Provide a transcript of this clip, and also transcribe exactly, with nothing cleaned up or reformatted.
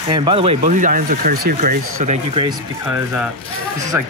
And by the way, both these items are courtesy of Grace, so thank you, Grace, because uh, this is like